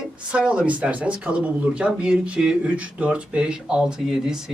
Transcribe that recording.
Sayalım isterseniz kalıbı bulurken 1, 2, 3, 4, 5, 6, 7, 8.